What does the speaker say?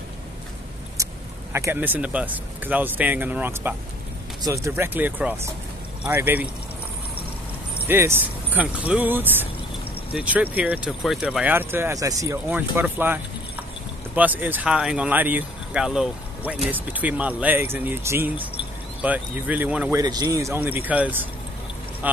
I kept missing the bus because I was standing in the wrong spot. So it's directly across. All right, baby. This concludes the trip here to Puerto Vallarta as I see an orange butterfly. The bus is hot, I ain't gonna lie to you. I got a little wetness between my legs and these jeans, but you really want to wear the jeans only because